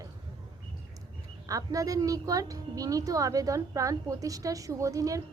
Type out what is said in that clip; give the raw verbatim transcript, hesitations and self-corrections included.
আপনাদের নিকট বিনীত আবেদন, প্রাণ প্রতিষ্ঠার শুভদিনের।